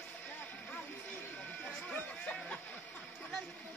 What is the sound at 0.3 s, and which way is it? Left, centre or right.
Music, left.